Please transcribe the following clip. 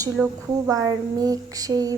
ছিল খুব, আর মেঘ সেই।